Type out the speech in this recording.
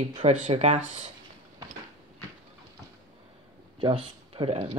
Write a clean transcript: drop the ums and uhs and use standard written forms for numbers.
Predator gas. Just put it in.